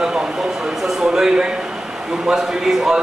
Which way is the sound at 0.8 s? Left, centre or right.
Centre.